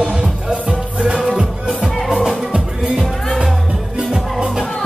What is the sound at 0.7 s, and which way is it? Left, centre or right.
Music, right.